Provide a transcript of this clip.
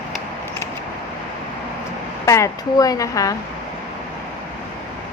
8ถ้วยนะคะ